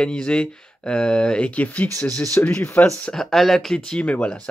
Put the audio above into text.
Organisé et qui est fixe, c'est celui face à l'Atleti. Mais voilà, ça.